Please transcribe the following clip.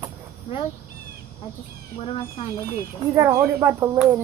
Really? What am I trying to do? You got to hold it by the lid.